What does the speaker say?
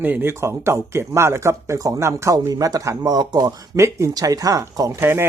นี่ของเก่าเก็บมากเลยครับ เป็นของนำเข้ามีมาตรฐานมอก Made in China ของแท้แน่